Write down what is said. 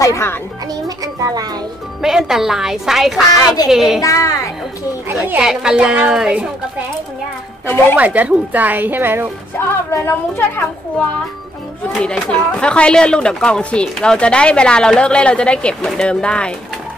ส่ถ่าน อันนี้ไม่อันตราย ไม่อันตรายใช่ค่ะโอเค เด็กเล่นได้โอเคอันนี้ แกะกันเลย ชงกาแฟให้คุณย่าค่ะ น้องมุกเหมือนจะถูกใจใช่ไหมลูก ชอบเลยน้องมุกชอบทำครัวน้องมุก ดูทีได้ฉีกค่อยๆเลื่อนลูกเดี๋ยวกล่องฉีกเราจะได้เวลาเราเลิกเล่นเราจะได้เก็บเหมือนเดิมได้